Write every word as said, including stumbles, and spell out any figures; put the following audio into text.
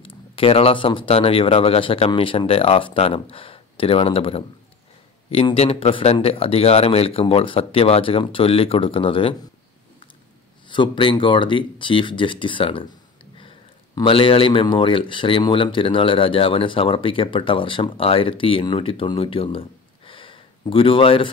കേരള സംസ്ഥാന വിവരാവകാശ കമ്മീഷന്റെ ആസ്ഥാനം തിരുവനന്തപുരം. ഇന്ത്യൻ പ്രസിഡന്റ് അധികാരമേൽക്കുമ്പോൾ സത്യവാചകം ചൊല്ലിക്കൊടുക്കുന്നത് സുപ്രീം കോടതി ചീഫ് ജസ്റ്റിസാണ്. മലയാളി മെമ്മോറിയൽ ശ്രീമൂലം തിരുനാൾ രാജാവിന് സമർപ്പിക്കപ്പെട്ട വർഷം ആയിരത്തി എണ്ണൂറ്റി തൊണ്ണൂറ്റി ഒന്ന്. ഗുരുവായൂർ.